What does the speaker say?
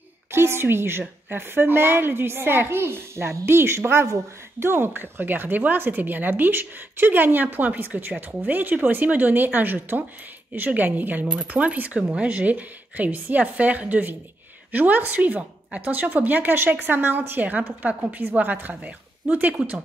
Qui suis-je? La femelle du cerf. La biche. La biche, bravo. Donc, regardez voir, c'était bien la biche. Tu gagnes un point puisque tu as trouvé. Tu peux aussi me donner un jeton. Et je gagne également un point puisque moi, j'ai réussi à faire deviner. Joueur suivant. Attention, il faut bien cacher avec sa main entière, hein, pour pas qu'on puisse voir à travers. Nous t'écoutons.